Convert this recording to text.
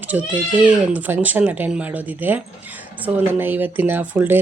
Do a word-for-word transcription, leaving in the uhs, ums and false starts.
ಜೊತೆಗೆ ಒಂದು function attend ಮಾಡೋದಿದೆ. ಸೊ ನನ್ನ ಇವತ್ತಿನ ಫುಲ್ ಡೇ.